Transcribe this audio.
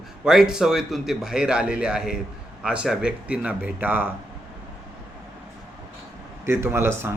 वाईट सवयीतून ते बाहेर आलेले आहेत. अशा व्यक्तींना भेटा, ते तुम्हाला सांग.